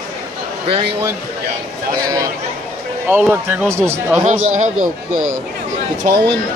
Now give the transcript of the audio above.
Variant one? Yeah. Yeah. Oh, look, there goes those. I have the tall one.